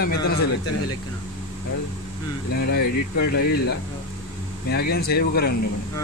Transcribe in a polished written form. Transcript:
මෙතන සෙලෙක්ට් මෙතන සෙලෙක්ට් වෙනවා. හරිද? ඊළඟට එඩිට් වලට ඇවිල්ලා මෙයාගෙන් සේව් කරන්න ඕනේ.